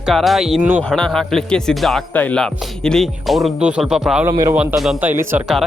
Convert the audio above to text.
ಸರ್ಕಾರ ಇನ್ನೂ ಹಣ ಹಾಕಲಿಕ್ಕೆ ಸಿದ್ಧ ಆಗ್ತಾ ಇಲ್ಲ. ಇಲ್ಲಿ ಅವರದ್ದು ಸ್ವಲ್ಪ ಪ್ರಾಬ್ಲಮ್ ಇರುವಂಥದ್ದಂತ ಇಲ್ಲಿ ಸರ್ಕಾರ.